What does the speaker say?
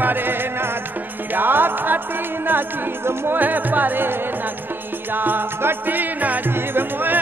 परे ना कीरा। कटी ना जीभ मोहे परे ना कीरा। कटी ना जीभ मोहे।